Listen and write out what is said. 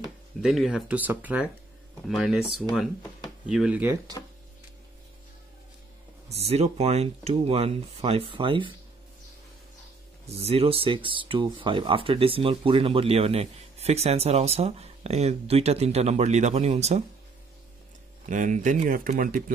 Then you have to subtract minus 1, you will get 0.21550625. After decimal पुरै number लियो भने fix answer आउँछ, दुईटा तीनटा नम्बर लिँदा पनि हुन्छ। And then you have to multiply.